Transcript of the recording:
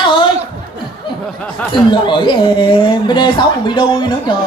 Ơi. Xin lỗi em. BD6 còn bị đuôi nữa trời.